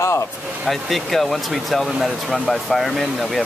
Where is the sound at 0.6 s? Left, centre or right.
Centre.